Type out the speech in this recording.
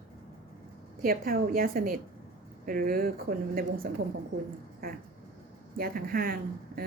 เทียบเท่าญาติสนิท หรือคนในวงสังคมของคุณค่ะ ญาติห่างๆ